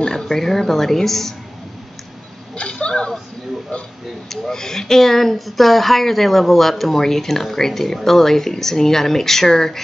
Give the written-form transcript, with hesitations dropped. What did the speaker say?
And upgrade her abilities. And the higher they level up, the more you can upgrade the abilities. And you got to make sure